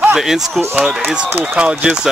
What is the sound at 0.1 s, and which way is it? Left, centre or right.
Speech, centre.